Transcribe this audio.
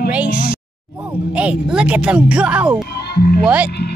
Race. Whoa, hey, look at them go! What?